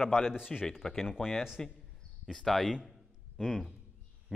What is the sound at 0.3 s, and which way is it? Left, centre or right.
Speech, centre.